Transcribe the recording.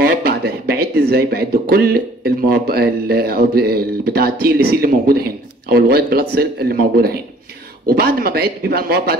المربع ده بعد إزاي؟ بعد كل المربع بتاع ال TLC اللي موجودة هنا أو ال white blood cell اللي موجودة هنا. وبعد ما بعد بيبقى المربع ده.